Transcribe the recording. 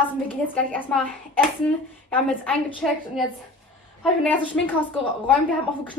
Und wir gehen jetzt gleich erstmal essen. Wir haben jetzt eingecheckt und jetzt habe ich mir den ganzen Schminkhaus geräumt. Wir haben auch wirklich